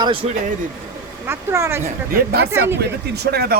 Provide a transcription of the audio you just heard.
250 টাকা রেট। মাত্র 250 টাকা। রেট বাড়ছে আপু, এটা 300 টাকা দেওয়া।